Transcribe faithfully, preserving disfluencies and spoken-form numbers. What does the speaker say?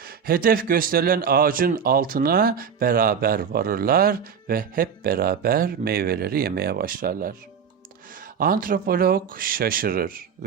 Hedef gösterilen ağacın altına beraber varırlar ve hep beraber meyveleri yemeye başlarlar. Antropolog şaşırır.